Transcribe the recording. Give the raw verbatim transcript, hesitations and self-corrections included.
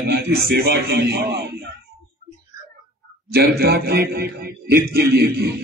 राजनीति सेवा के लिए, जनता के हित के लिए की।